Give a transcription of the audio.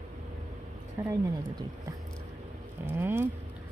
살아있는 애들도 있다. 네.